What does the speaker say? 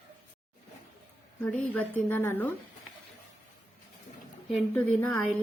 ನೋಡಿ, ಇವತ್ತಿಂದ ನಾನು 8 ದಿನ ಆಯಿಲ್.